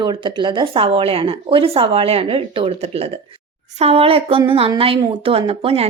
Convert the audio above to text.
കൊടുത്തിട്ടുള്ളത് സവാളയാണ്. ഒരു സവാളയാണ് ഇട്ട് കൊടുത്തിട്ടുള്ളത്. സവാളയൊക്കെ ഒന്ന് നന്നായി മൂത്ത് വന്നപ്പോൾ ഞാൻ